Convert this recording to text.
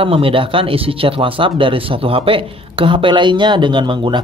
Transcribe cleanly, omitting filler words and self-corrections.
Memindahkan isi chat WhatsApp dari satu HP ke HP lainnya dengan menggunakan